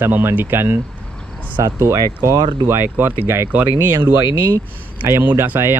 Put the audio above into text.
Memandikan 1 ekor, 2 ekor, 3 ekor. Ini yang dua ini ayam muda saya.